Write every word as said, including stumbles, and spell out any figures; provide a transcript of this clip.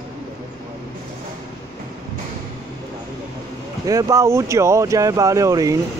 零八五九加八六零。